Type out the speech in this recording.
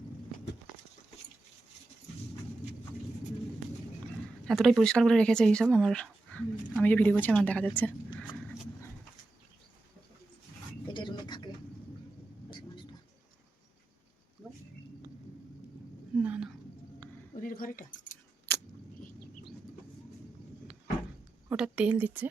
এতটাই পরিষ্কার করে রেখেছে এইসব। আমি যে ভিডিও করছি আমার দেখা যাচ্ছে। এটা রুমে থাকে মানুষটা। না না, ওদের ঘরেটা। ওটা তেল দিচ্ছে।